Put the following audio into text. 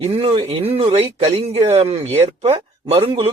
இன்னுரை கலிங்கம் ஏற்ப மருங்குலு.